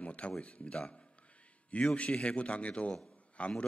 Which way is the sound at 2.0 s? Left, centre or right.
Left.